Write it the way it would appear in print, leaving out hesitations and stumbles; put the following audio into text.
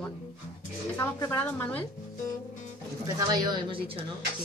¿Estamos preparados, Manuel? Empezaba yo, hemos dicho, ¿no? Sí.